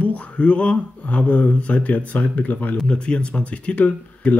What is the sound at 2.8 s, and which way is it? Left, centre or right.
Speech, left.